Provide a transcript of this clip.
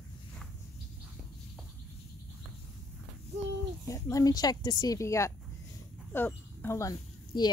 Yeah, let me check to see if you got... Oh, hold on. Yeah.